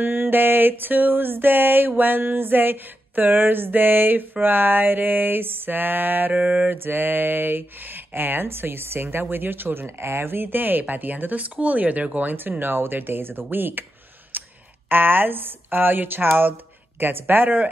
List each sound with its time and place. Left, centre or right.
0.0 s a sound: right
6.3 s mantra: right
6.7 s speech: right
9.8 s speech: right
14.3 s clicking: right
14.9 s a sound: right